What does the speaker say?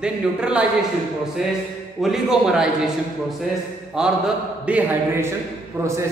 Then neutralization process, oligomerization process or the dehydration process.